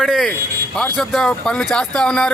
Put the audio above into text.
పారిశుద్ధ పనులు చేస్తూ ఉన్నారు.